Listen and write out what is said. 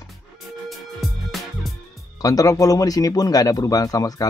Kontrol volume di sini pun nggak ada perubahan sama sekali.